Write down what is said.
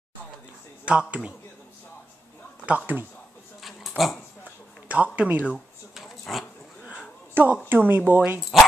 Talk to me. Talk to me. Talk to me, Lou. Talk to me, boy.